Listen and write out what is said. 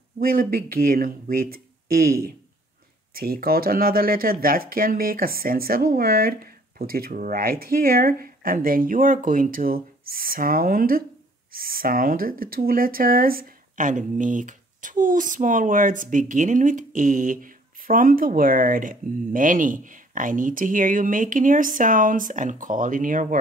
will begin with A. Take out another letter that can make a sensible word, put it right here, and then you are going to sound the two letters and make two small words beginning with A from the word many. I need to hear you making your sounds and calling your words.